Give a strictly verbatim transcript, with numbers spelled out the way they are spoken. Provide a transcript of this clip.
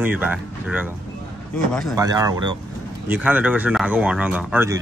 语白就这个，英语白是哪个？八加二五六。你看的这个是哪个网上的？二九。